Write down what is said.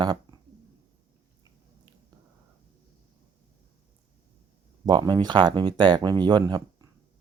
นะครับ เบาะไม่มีขาดไม่มีแตกไม่มีย่นครับ